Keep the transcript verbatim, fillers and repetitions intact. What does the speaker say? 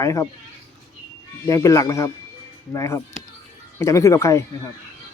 นะครับ แดงเป็นหลักนะครับเห็นไหมครับ มันจะไม่ขึ้นกับใครนะครับ